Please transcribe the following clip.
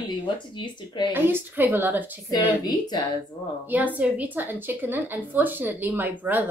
What did you used to crave? I used to crave a lot of chicken. Cerevita as well. Yeah, Cerevita and chicken. And fortunately, my brother.